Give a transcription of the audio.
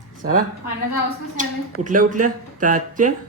सारा. पाण्याचा आवाज कसा आलाय? उठल्या उठल्या तात्या.